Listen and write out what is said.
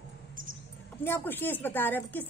अपने आप को श्रेष्ठ बता रहा है। किस